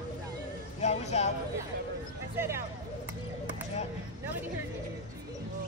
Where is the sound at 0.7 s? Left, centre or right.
Left.